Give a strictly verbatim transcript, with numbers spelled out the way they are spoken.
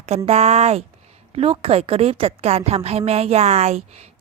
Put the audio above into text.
กันได้ ลูกเขยก็รีบจัดการทำให้แม่ยาย